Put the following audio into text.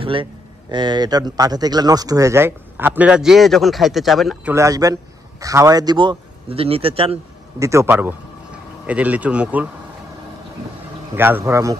আসলে এটা পাঠাতে গেলে নষ্ট হয়ে যায়। আপনারা যে যখন খাইতে চাবেন চলে আসবেন, খাওয়াই দিব, যদি নিতে চান দিতেও পারবো। এই যে লিচুর মুকুল, গাছ ভরা মুকুল।